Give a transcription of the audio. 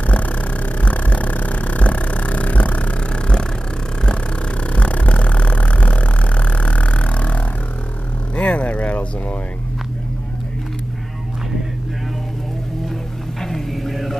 Man, that rattle's annoying.